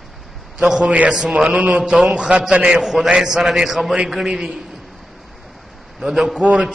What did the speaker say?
ته خو یې اسمانونو ته هم ختلی، خدای سره دې خبرې کړې دي، نو د کور.